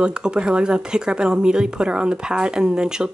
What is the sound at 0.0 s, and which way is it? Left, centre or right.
Speech, centre.